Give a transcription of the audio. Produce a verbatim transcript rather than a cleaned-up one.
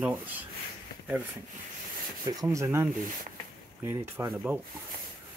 Nuts, everything. But it comes in handy when you need to find a bolt.